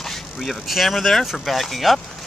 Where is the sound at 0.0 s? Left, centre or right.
Centre.